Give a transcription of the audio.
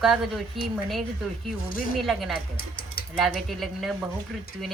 का ग जोशी म्हणे ग जोशी उभी मी लग्नात, लागते लग्न बहुपृथ्वीने.